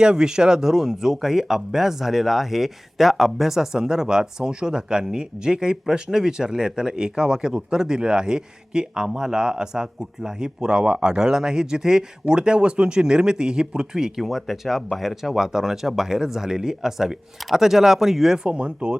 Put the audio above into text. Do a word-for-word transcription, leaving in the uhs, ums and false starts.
या विषयाला धरून जो काही अभ्यास झालेला आहे, त्या अभ्यासासंदर्भात संशोधकांनी जे काही प्रश्न विचारले आहेत त्याला एका वाक्यात उत्तर दिलेलं आहे की आम्हाला असा कुठलाही पुरावा आढळला नाही जिथे उडत्या वस्तूंची निर्मिती ही पृथ्वी किंवा त्याच्या बाहेरच्या वातावरणाच्या बाहेर झालेली असावी. आता ज्याला आपण U F O म्हणतो.